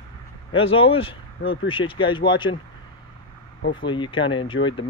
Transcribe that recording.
As always, really appreciate you guys watching. Hopefully you kind of enjoyed the